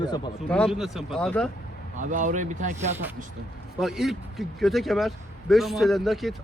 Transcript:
Tamam. Sonuncunu da sen patlattın. A'da. Abi oraya bir tane kağıt atmıştın. Bak ilk göte kemer 500 TL nakit.